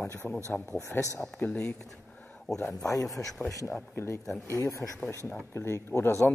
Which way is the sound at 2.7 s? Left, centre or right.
Left.